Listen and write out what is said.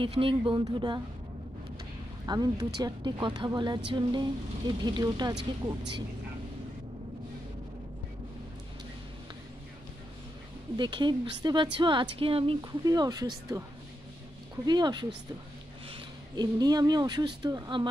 Evening বন্ধুরা, আমি দু চারটে কথা বলার জন্যে এই ভিডিওটা আজকে করছি। দেখে বুঝতে পারছো আজকে আমি খুবই অসুস্থ, খুবই অসুস্থ। এমনি আমি অসুস্থ, আমার।